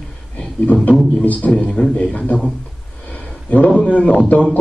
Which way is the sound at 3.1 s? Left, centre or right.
Left.